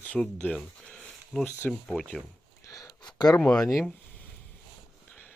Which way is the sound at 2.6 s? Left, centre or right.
Left.